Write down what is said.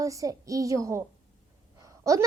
І його.